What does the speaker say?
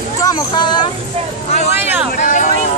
Toda mojada. Bueno.